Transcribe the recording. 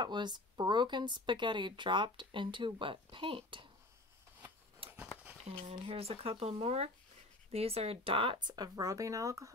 That was broken spaghetti dropped into wet paint. And here's a couple more. These are dots of rubbing alcohol.